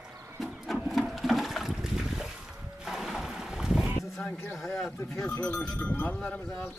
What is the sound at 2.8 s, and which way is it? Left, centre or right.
Boat, centre.